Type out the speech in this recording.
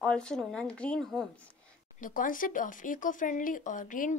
also known as green homes. The concept of eco-friendly or green